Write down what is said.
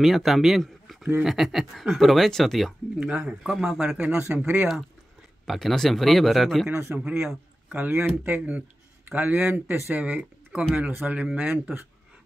Mía también. Sí. Provecho, tío. Coma para que no se enfría. Para que no se enfríe, ¿verdad, tío? Para que no se enfría. Caliente, caliente se comen los alimentos.